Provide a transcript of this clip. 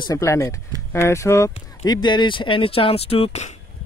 Planet. So if there is any chance to